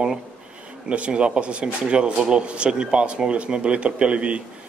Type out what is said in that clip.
V dnešním zápase si myslím, že rozhodlo střední pásmo, kde jsme byli trpěliví.